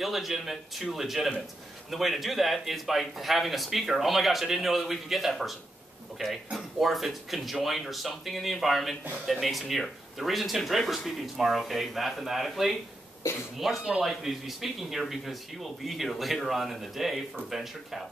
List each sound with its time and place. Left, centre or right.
0.0 s speech: centre
13.2 s speech: left
13.6 s speech: centre